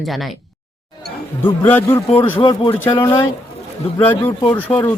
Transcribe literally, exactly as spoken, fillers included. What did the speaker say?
জানায়। দুবরাজপুর পৌরসভার পরিচালনায় দুবরাজপুর পৌরসভার।